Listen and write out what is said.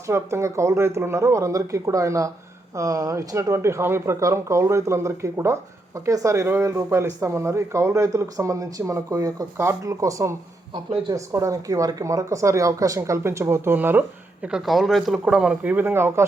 వ్యాప్తంగా కౌలు రైతులు ఉన్నారో వారందరికీ కూడా ఆయన ఇచ్చినటువంటి హామీ ప్రకారం కౌలు రైతులందరికీ కూడా ఒకేసారి 20,000 రూపాయలు ఇస్తామన్నారు. ఈ కౌలు రైతులకు సంబంధించి మనకు ఈ యొక్క కార్డుల కోసం అప్లై చేసుకోవడానికి వారికి మరొకసారి అవకాశం కల్పించబోతున్నారు. ఇక కౌలు రైతులకు కూడా మనకు ఈ విధంగా అవకాశం.